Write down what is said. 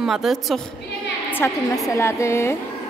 Çox çətin məsələdir.